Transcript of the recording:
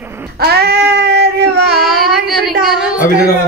अरे वाह, अभी देखो।